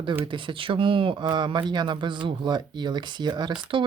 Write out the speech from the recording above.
Подивитися, чому Мар'яна Безугла і Олексій Арестович.